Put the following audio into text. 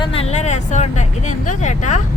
നല്ല രസമുണ്ട്. ഇതെന്തോ ചേട്ടാ?